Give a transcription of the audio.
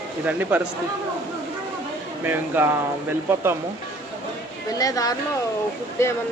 ఇదండి పరిస్థితి. మేము ఇంకా వెళ్ళిపోతాము. వెళ్ళే దారిలో ఫుడ్ ఏమన్నా.